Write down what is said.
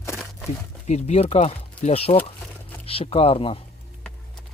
Підбірка пляшок шикарна.